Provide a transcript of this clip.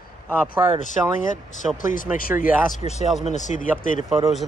prior to selling it. So please make sure you ask your salesman to see the updated photos of